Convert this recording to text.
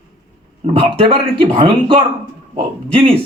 ভাবতে পারেন কি ভয়ঙ্কর জিনিস।